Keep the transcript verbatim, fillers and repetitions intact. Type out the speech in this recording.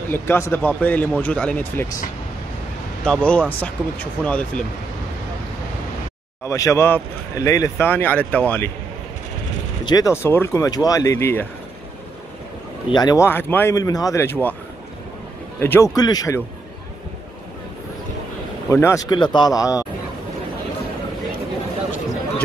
La Casa de Papel اللي موجود على نتفليكس، تابعوه، أنصحكم تشوفون هذا الفيلم. أبا شباب، الليل الثاني على التوالي جيت أصور لكم أجواء الليلية، يعني واحد ما يمل من هذه الأجواء. الجو كلش حلو والناس كلها طالعه.